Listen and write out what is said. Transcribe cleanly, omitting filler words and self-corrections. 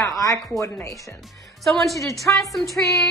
Our eye coordination. So I want you to try some tricks.